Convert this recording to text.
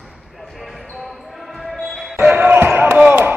Bravo!